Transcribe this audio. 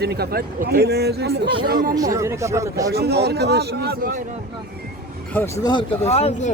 Gözünü kapat. Otur. Eğleneceksin. Gözünü kapat. Otur. Karşıda arkadaşımız var. Karşıda arkadaşımız var.